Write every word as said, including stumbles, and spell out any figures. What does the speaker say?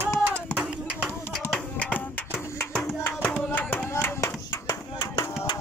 হিন্দু মুসলমান।